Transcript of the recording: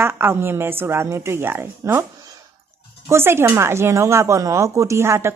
အောင်မြင်မယ်ဆိုတာမျိုးတွေ့ရတယ်နော်ကိုစိတ်ထဲမှာအရင်တော့ကပေါ့နော်ကိုဒီဟာတစ်